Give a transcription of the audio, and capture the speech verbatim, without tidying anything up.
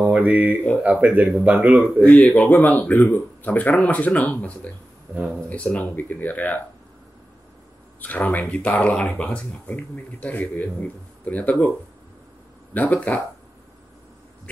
Mau di apa jadi beban dulu gitu ya. Iya, kalau gue emang dulu sampai sekarang masih seneng maksudnya. Hmm. Ya, seneng bikin ya kayak sekarang main gitar lah, aneh banget sih ngapain gue main gitar gitu ya. Hmm. Gitu. Ternyata gue dapet kak.